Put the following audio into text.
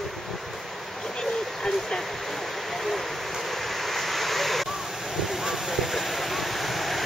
決めに歩か。